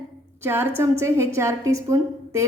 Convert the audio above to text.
4 चमचे हे 4 टीस्पून तेल.